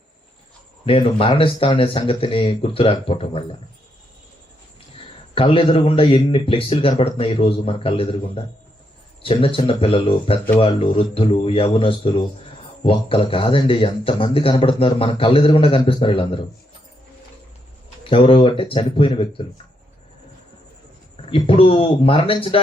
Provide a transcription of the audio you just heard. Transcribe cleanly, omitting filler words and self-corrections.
నేను మరణిస్తాననే సంగతిని గుర్తు రాకపోవటం వల్ల. కళ్ళెదురుగుండా ఎన్ని ఫ్లెక్సీలు కనపడుతున్నాయి ఈరోజు మన కళ్ళెదురుగుండా. చిన్న చిన్న పిల్లలు, పెద్దవాళ్ళు, వృద్ధులు, యవ్వనస్తులు, ఒక్కరు కాదండి, ఎంతమంది కనపడుతున్నారు మన కళ్ళెదురుగుండా కనిపిస్తున్నారు వీళ్ళందరూ. ఎవరు అంటే చనిపోయిన వ్యక్తులు. ఇప్పుడు మరణించడానికి.